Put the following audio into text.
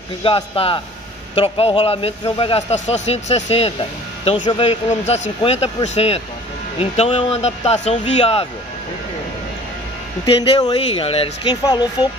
Que gastar, trocar o rolamento, o senhor vai gastar só 160. Então o senhor vai economizar 50%. Então é uma adaptação viável. Entendeu aí, galera? Quem falou foi o